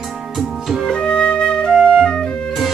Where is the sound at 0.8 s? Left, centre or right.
Left.